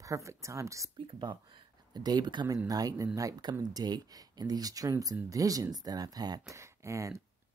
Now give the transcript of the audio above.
Perfect time to speak about the day becoming night and night becoming day and these dreams and visions that I've had. And